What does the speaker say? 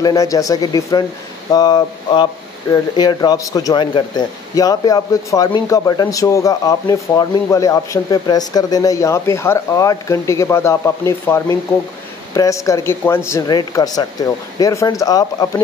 लेना है, जैसा कि डिफरेंट आप एयर ड्रॉप्स को ज्वाइन करते हैं। यहाँ पे आपको एक फार्मिंग का बटन शो होगा, आपने फार्मिंग वाले ऑप्शन पे प्रेस कर देना है। यहाँ पे हर 8 घंटे के बाद आप अपनी फार्मिंग को प्रेस करके कॉइन्स जनरेट कर सकते हो। डियर फ्रेंड्स, आप अपने